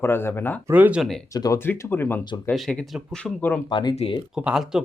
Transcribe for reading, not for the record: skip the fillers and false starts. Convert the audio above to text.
করা যাবে না। প্রয়োজনে যদি অতিরিক্ত পরিমাণ চুলকায় সেক্ষেত্রে কুসুম গরম পানি দিয়ে খুব আলতো।